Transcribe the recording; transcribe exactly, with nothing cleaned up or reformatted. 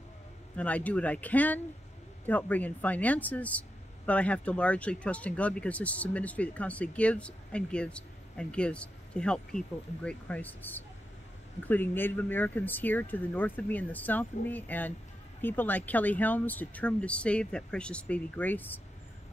And I do what I can to help bring in finances, but I have to largely trust in God because this is a ministry that constantly gives and gives and gives to help people in great crisis, including Native Americans here to the north of me and the south of me, and people like Kelly Helms determined to save that precious baby Grace.